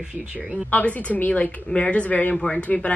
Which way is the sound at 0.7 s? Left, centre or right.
Left.